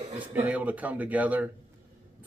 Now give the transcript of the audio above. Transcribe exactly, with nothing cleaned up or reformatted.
Just being able to come together.